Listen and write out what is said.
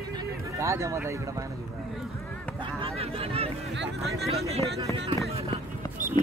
काय जमत आहे इकडं पाय ना.